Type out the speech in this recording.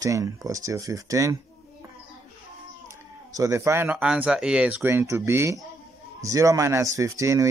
Positive 15. So the final answer here is going to be 0 minus 15,